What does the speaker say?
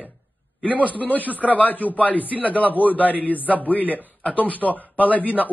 Или, может, вы ночью с кровати упали, сильно головой ударились, забыли о том, что половина